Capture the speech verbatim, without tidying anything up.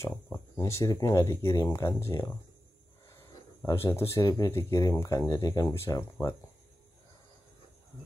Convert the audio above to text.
Copot. Ini siripnya nggak dikirimkan sih yo. Harusnya tuh siripnya dikirimkan, jadi kan bisa buat.